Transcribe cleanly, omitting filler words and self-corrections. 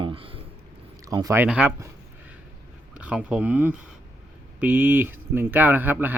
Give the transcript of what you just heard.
กล่องไฟนะครับ ของผม ปี 19นะครับรหัส